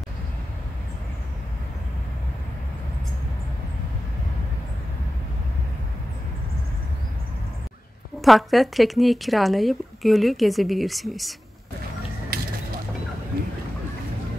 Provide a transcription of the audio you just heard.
Bu parkta tekneyi kiralayıp gölü gezebilirsiniz.